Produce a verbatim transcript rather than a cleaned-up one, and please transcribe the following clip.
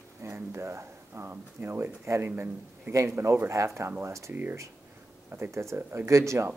And, uh, um, you know, it hadn't even been, the game's been over at halftime the last two years. I think that's a, a good jump.